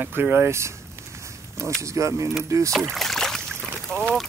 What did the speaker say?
Clear ice. Oh, she's got me in the deucer. Oh.